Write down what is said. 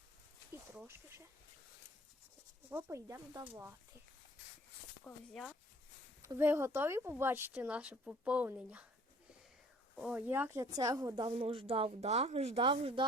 І трошки ще. Опа, йдемо давати. О, взяв. Ви готові побачити наше поповнення? О, як я цього давно ждав, да? Ждав, ждав.